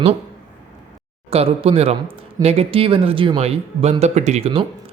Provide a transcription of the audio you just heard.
കറുപ്പ് നിറം നെഗറ്റീവ് എനർജിയുമായി ബന്ധപ്പെട്ടിരിക്കുന്നു.